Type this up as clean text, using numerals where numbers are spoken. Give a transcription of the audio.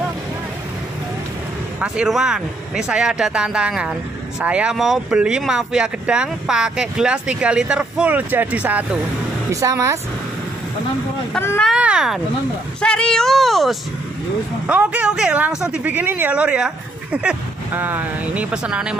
Mas Irwan, ini saya ada tantangan. Saya mau beli Mafia Gedang pakai gelas 3 liter full jadi satu. Bisa, Mas? Tenan ora iki? Tenan. Tenan ora? Serius. Oke, langsung dibikinin ya, Lur ya. Nah, ini pesenannya.